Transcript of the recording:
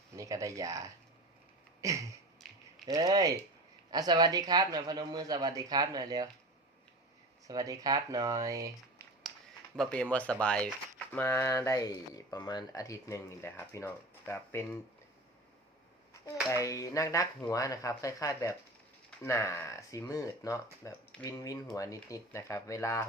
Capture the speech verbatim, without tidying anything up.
นี่ก็ได้ยา เฮ้ยอ่ะสวัสดีครับหน่อยพนมมือสวัสดีครับหน่อยเร็ว สวัสดีครับหน่อยบ่เป็นบ่สบายมาได้ประมาณอาทิตย์หนึ่งนี่แหละครับ พี่น้องก็เป็น ไอ้นักดักหัวนะครับคล้ายๆแบบ หน้าสีมืดเนาะแบบวินวินหัวนิดๆนะครับ เวลา